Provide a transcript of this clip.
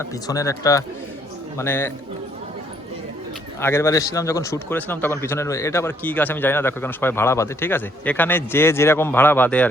পিছনের একটা মানে আগের বার এসেছিলাম যখন শ্যুট করেছিলাম তখন পিছনের এটা আবার কি গাছ আমি জানি না, দেখো এখানে সবাই ভাড়া বাঁধে, ঠিক আছে? এখানে যে যেরকম ভাড়া বাঁধে আর।